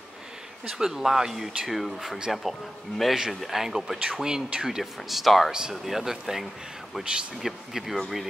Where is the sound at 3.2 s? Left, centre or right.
Centre.